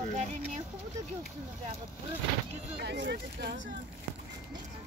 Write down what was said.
България не е хубаво да ги осиновяват. Връзват ги за.